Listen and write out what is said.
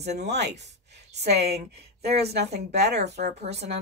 In life, saying, "There is nothing better for a person